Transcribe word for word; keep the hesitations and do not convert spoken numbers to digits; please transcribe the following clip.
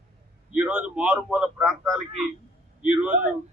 ఈరోజు మారుమూల ప్రాంతాలకి ఈరోజు.